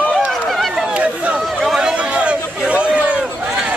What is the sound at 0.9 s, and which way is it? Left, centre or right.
Chatter, right.